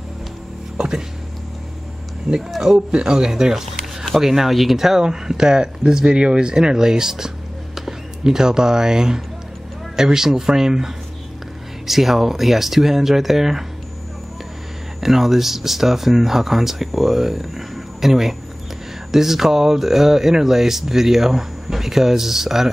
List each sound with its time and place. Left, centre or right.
0.7 s a sound: centre
2.3 s speech: centre
11.9 s speech: centre
15.0 s speech: centre